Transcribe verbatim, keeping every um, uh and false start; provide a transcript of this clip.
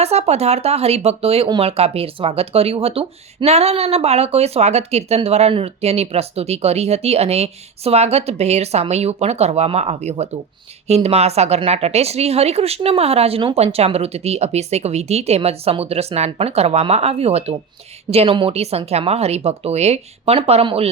પધારતા હરિભક્તોએ ઉમળકાભેર સ્વાગત કર્યું હતું. નાના નાના બાળકોએ સ્વાગત કીર્તન દ્વારા નૃત્યની પ્રસ્તુતિ કરી હતી અને સ્વાગતભેર સામૈયું પણ કરવામાં આવ્યું હતું. હિન્દ મહાસાગરના તટે શ્રી હરિકૃષ્ણ મહારાજનું પંચામૃતથી અભિષેક વિધિ તેમજ સમુદ્ર સ્નાન પણ કરવામાં આવ્યું હતું, જેનો મોટી સંખ્યામાં હરિભક્તોએ પણ પરમ.